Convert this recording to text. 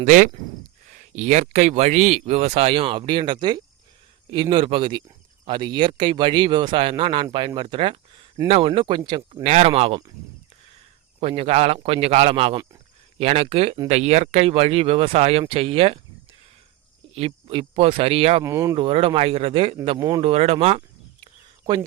வந்து இயற்கை வழி விவசாயம் அப்படின்றது இன்னொரு பகுதி. அது இயற்கை வழி விவசாயம் தான் நான் பயன்படுத்துகிறேன். இன்னும் ஒன்று கொஞ்சம் நேரமாகும், கொஞ்சம் காலமாகும். எனக்கு இந்த இயற்கை வழி விவசாயம் செய்ய இப்போ சரியாக 3 வருடம் ஆகிறது. இந்த 3 வருடமாக கொஞ்சம்.